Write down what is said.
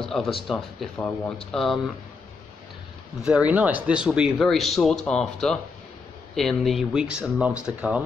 Other stuff if I want. Very nice. This will be very sought after in the weeks and months to come.